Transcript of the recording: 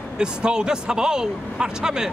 استاده صبا پرچم.